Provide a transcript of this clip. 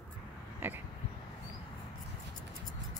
Okay.